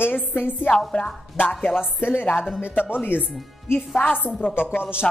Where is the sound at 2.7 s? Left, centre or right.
Left.